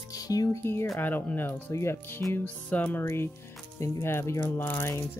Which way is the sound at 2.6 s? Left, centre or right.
Left.